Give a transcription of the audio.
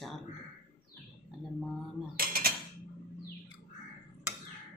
അച്ചാറുണ്ട്, നല്ല മാങ്ങ.